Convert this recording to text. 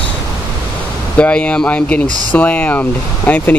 There I am. I am getting slammed. I ain't finna.